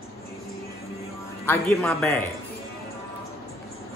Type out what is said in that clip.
I get my bag.